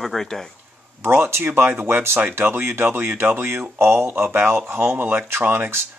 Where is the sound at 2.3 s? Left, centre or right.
Right.